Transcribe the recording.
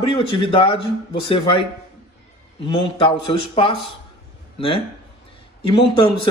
Abriu atividade, você vai montar o seu espaço, né? E montando o seu